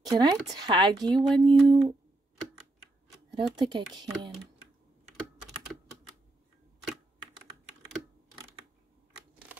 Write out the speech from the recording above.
Can I tag you when you... I don't think I can.